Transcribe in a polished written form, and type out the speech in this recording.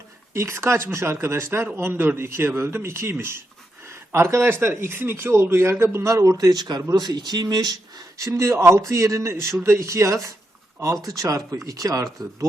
X kaçmış arkadaşlar? 14'ü 2'ye böldüm. 2'ymiş. Arkadaşlar x'in 2 olduğu yerde bunlar ortaya çıkar. Burası 2'ymiş. Şimdi 6 yerine şurada 2 yaz. 6 çarpı 2 artı